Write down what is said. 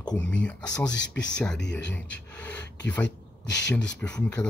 Cominho, são as especiarias, gente, que vai deixando esse perfume cada